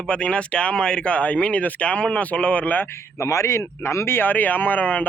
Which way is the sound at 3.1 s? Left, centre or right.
Left.